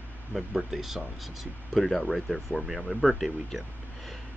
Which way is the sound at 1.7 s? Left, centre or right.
Centre.